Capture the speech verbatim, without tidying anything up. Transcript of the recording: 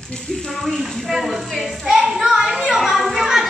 C'è scritto Luigi. Prendo questo. Eh, no, è mio, ma mio padre.